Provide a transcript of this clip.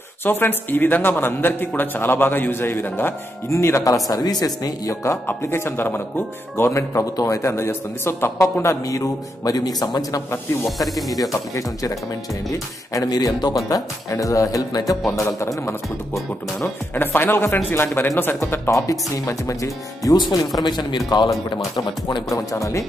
So friends, ఈ విధంగా మనందరికీ కూడా చాలా బాగా యూజ్ అయ్యే విధంగా ఇన్ని రకాల సర్వీసెస్ ని ఈ యొక్క అప్లికేషన్ ద్వారా మనకు గవర్నమెంట్ ప్రభుత్వం అయితే అందజేస్తుంది. సో తప్పకుండా మీరు మరియు మీకు సంబంధించిన ప్రతి ఒక్కరికి మీరు యొక్క అప్లికేషన్ నుంచి రికమెండ్ చేయండి. అండ్ మీరు ఎంతో కొంత అండ్ హెల్ప్ అయితే పొందగలుగుతారని మనస్ఫూర్తి కోరుకుంటున్నాను. అండ్ ఫైనల్ గా ఫ్రెండ్స్, ఇలాంటి మరెన్నో సరికొత్త టాపిక్స్ ని మంచి మంచి యూస్ఫుల్ ఇన్ఫర్మేషన్ మీరు కావాలనుకుంటే మాత్రం మర్చిపోండి ఇప్పుడు మన ఛానల్ ని.